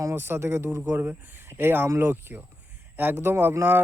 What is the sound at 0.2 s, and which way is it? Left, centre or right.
Speech, right.